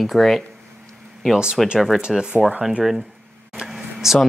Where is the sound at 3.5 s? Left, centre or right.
Centre.